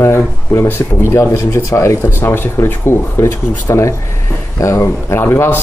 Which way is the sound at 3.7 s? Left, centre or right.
Left.